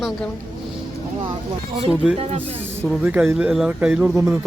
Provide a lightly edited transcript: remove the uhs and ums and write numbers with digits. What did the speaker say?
ശ്രുതി കയ്യിൽ, എല്ലാവരും കയ്യിൽ കൊടുത്തോണ്ട്.